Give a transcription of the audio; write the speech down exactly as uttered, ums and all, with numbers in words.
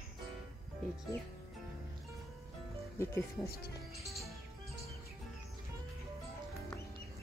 देखिए ये Christmas tree.